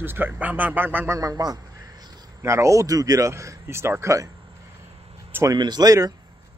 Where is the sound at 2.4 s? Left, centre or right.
Right.